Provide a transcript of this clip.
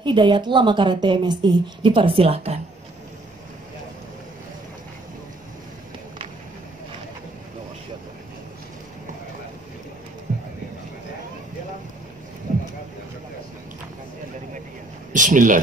Hidayat Lamakarate MSI, dipersilahkan. Bismillah.